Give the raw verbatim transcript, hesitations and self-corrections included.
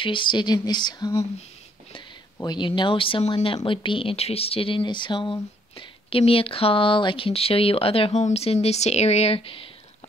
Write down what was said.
Interested in this home, or you know someone that would be interested in this home, give me a call. I can show you other homes in this area.